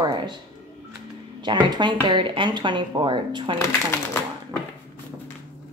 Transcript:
January 23rd and 24th, 2021.